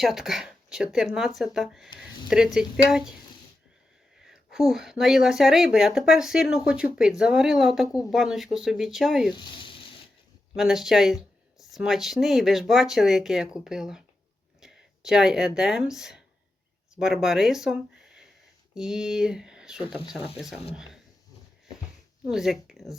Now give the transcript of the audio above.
Дівчатка, 14:35. Фу, наїлася риби, а тепер сильно хочу пити. Заварила отаку баночку собі чаю. У мене ж чай смачний, ви ж бачили, який я купила. Чай Едемс з барбарисом. І що там ще написано? Ну, з